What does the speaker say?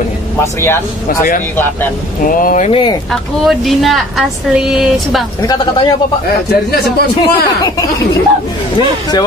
Mas Rian, Mas Rian. Asli Klaten. Oh, ini. Aku Dina asli Subang. Ini kata-katanya apa, Pak? Jarinya jempol semua. Ini siapa?